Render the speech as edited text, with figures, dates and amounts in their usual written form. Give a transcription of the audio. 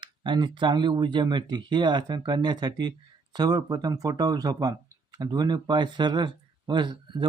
आणि चांगली ऊर्जा मिळते. हे आसन करण्यासाठी सर्वप्रथम पोटावर झोपा. दोन्ही पाय सरळ व.